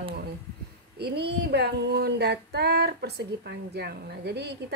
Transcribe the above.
Ini bangun datar persegi panjang. Nah, jadi kita